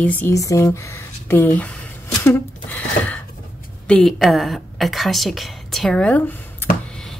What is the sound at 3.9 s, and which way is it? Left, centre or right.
Speech, centre.